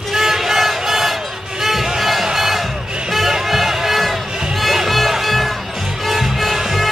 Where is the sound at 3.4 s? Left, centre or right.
Centre.